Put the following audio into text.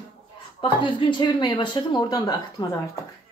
Bak düzgün çevirmeye başladım, oradan da akıtmadı artık.